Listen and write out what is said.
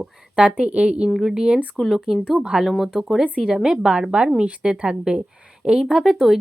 তাতে এর ইনগ্রিডিয়েন্টসগুলো কিন্তু ভালো মতো করে সিরামে বারবার মিশতে থাকবে। এইভাবে তৈরি।